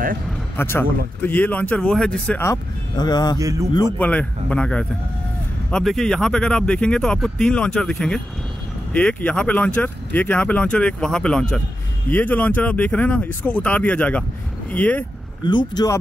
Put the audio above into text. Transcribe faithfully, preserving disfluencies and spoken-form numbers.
अच्छा, तो ये लॉन्चर वो है जिससे आप ये लूप लूप वाले बना के आए थे। अब देखिए यहाँ पे अगर आप देखेंगे तो आपको तीन लॉन्चर दिखेंगे, एक यहाँ पे लॉन्चर, एक यहाँ पे लॉन्चर, एक वहाँ पे लॉन्चर। ये जो लॉन्चर आप देख रहे हैं ना, इसको उतार दिया जाएगा। ये लूप जो आप